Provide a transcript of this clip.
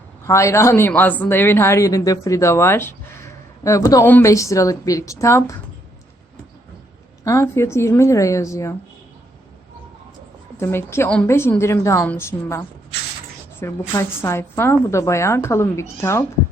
Hayranıyım aslında, evin her yerinde Frida var. Bu da 15 liralık bir kitap. Aa, fiyatı 20 lira yazıyor. Demek ki 15 indirimde almışım ben. Şöyle bu kaç sayfa? Bu da bayağı kalın bir kitap.